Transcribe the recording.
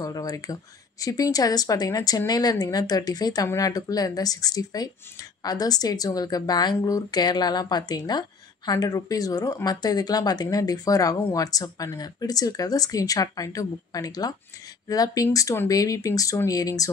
சொல்கிற வரைக்கும். Shipping charges பார்த்தீங்கன்னா சென்னையில் இருந்தீங்கன்னா 35, தமிழ்நாட்டுக்குள்ளே இருந்தால் 65, அதர் ஸ்டேட்ஸ் உங்களுக்கு பெங்களூர், கேரளாலாம் பார்த்தீங்கன்னா 100 ருபீஸ் வரும். மற்ற இதுக்கெலாம் பார்த்தீங்கன்னா டிஃபர் ஆகும். வாட்ஸ்அப் பண்ணுங்கள். பிடிச்சிருக்கிறத ஸ்க்ரீன்ஷாட் பண்ணிட்டு புக் பண்ணிக்கலாம். இதெல்லாம் pink stone, baby pink stone earrings.